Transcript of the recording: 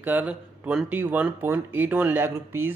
21.81 lakh rupees.